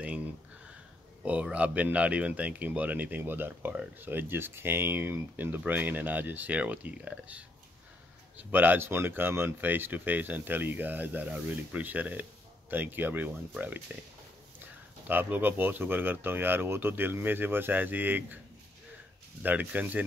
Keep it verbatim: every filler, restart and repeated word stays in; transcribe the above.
Or I've been not even thinking about anything about that part. So it just came in the brain and I just share it with you guys. So, but I just want to come on face to face and tell you guys that I really appreciate it. Thank you everyone for everything. तो आप लोगों का बहुत शुक्र करता हूँ यार। वो तो दिल में से बस ऐसी एक धड़कन से।